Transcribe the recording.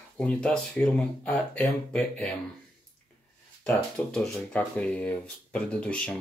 Унитаз фирмы АМПМ. Так, тут тоже, как и в предыдущем